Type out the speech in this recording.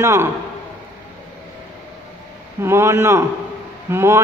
મન.